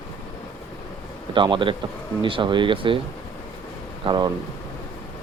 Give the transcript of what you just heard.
এটা আমাদের একটা নেশা হয়ে গেছে, কারণ।